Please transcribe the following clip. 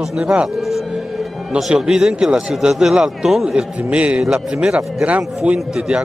Nevados. No se olviden que la ciudad del Alto, la primera gran fuente de agua.